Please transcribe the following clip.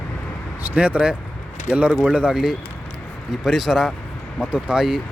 ಸ್ನೇಹಿತರೆ, ಎಲ್ಲರಿಗೂ ಒಳ್ಳೆಯದಾಗಲಿ. ಈ ಪರಿಸರ ಮತ್ತು ತಾಯಿ.